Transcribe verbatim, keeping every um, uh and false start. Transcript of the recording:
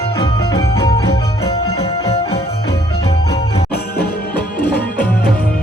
(no speech)